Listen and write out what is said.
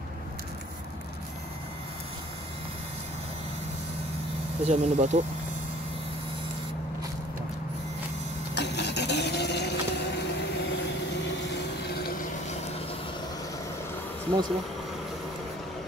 Ça, j'amène le bateau. C'est bon, c'est bon.